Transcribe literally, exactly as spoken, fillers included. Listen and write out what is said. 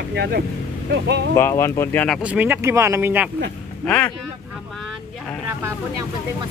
Bakwan Pontianak. Terus minyak gimana minyak? Hah? Aman ya, berapapun yang penting.